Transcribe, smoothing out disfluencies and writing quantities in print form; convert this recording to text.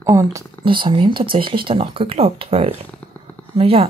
Und das haben wir ihm tatsächlich dann auch geglaubt, weil, naja,